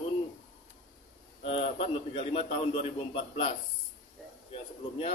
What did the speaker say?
035 tahun 2014 yang sebelumnya.